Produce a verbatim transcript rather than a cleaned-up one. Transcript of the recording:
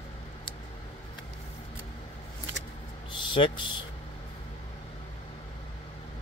Six.